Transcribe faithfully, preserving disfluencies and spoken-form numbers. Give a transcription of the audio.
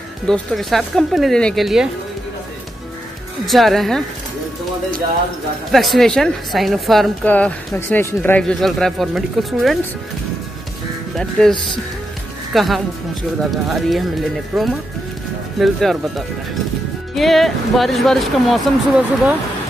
दोस्तों के साथ कंपनी देने के लिए जा रहे हैं। वैक्सीनेशन, साइनोफार्म का वैक्सीनेशन ड्राइव जो चल रहा है for medical students, that is कहाँ वो पहुँच के बताता है। आ रही है हमें लेने प्रोमा, मिलते हैं और बताते हैं। ये बारिश बारिश का मौसम सुबह सुबह।